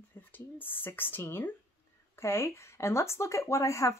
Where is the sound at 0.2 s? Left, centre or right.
Left.